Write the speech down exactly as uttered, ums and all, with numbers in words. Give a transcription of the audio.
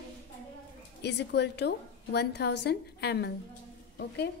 Is equal to one thousand milliliters. Okay.